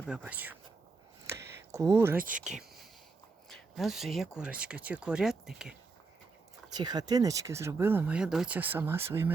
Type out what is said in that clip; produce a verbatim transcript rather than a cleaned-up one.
Я бачу. Курочки. У нас вже є курочки. Ці курятники, ці хатиночки зробила моя доця сама своїми.